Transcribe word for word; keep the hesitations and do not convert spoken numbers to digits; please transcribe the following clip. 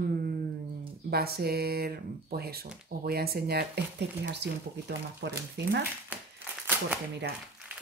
Va a ser, pues eso, os voy a enseñar este que es así un poquito más por encima, porque mirad,